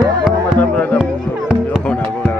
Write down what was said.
Matambira munhu ndinoona.